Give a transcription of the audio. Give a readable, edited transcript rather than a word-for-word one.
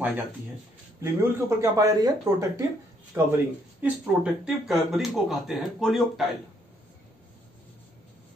पाई जाती है। प्लूम्यूल के ऊपर क्या पाई जा रही है? Protective covering. इस प्रोटेक्टिव कवरिंग को कहते हैं कोलियोप्टाइल।